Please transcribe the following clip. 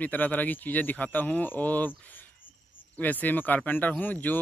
तरह तरह की चीज़ें दिखाता हूँ। और वैसे मैं कारपेंटर हूँ, जो।